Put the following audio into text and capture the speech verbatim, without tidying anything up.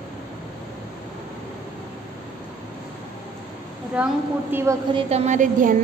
રંગ પૂરતી વખતે તમારે ધ્યાન.